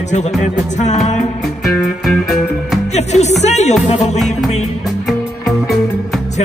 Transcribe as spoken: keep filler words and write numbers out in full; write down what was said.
Till the end of time. If you say you'll never leave me.